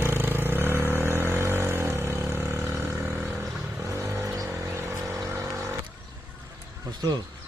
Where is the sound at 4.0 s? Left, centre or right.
Right.